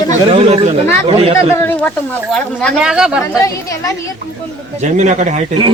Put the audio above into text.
ಜಮೀನ ಕಡೆ ಹೈಟ್ ಐತಿ.